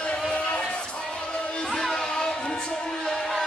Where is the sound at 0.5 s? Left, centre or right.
Left.